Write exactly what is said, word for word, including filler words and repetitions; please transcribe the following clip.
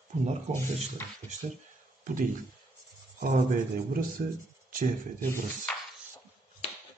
Bunlar komşu açılar arkadaşlar. Bu değil. A B D burası, C F D burası.